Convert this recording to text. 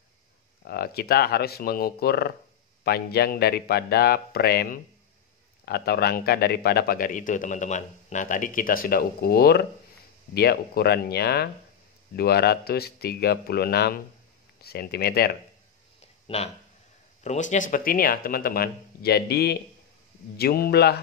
Kita harus mengukur panjang daripada frame atau rangka daripada pagar itu, teman-teman. Nah, tadi kita sudah ukur, dia ukurannya 236 cm. Nah, rumusnya seperti ini ya, teman-teman. Jadi jumlah